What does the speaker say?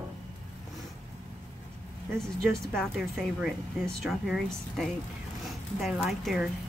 This is just about their favorite, is strawberries. They like their